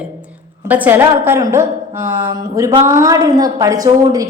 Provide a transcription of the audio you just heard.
അപ്പം ചില ആൾക്കാരുണ്ട് ഒരുപാട് ഇരുന്ന് പഠിച്ചുകൊണ്ടിരിക്കും.